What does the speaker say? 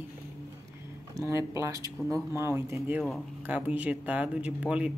Não é plástico normal, entendeu? Ó, cabo injetado de